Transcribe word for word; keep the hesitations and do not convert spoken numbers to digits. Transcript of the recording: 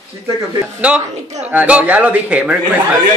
No. Ah, no, ya lo dije. Merry Christmas.